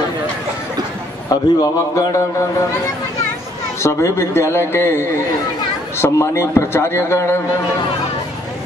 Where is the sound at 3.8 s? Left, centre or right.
Left.